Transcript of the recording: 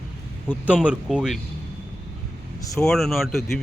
உத்தமர் கோவில், சோழ நாட்டு திவ்ய.